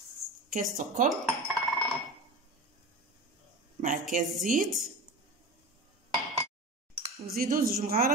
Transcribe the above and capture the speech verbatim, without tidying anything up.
كاس سكر مع كاس زيت، ونزيدو زوج مغارف.